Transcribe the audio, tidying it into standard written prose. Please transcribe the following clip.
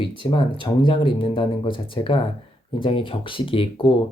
있지만 정장을 입는다는 것 자체가 굉장히 격식이 있고.